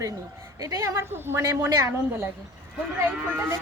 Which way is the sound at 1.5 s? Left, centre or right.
Right.